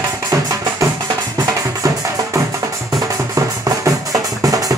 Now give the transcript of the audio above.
(no speech)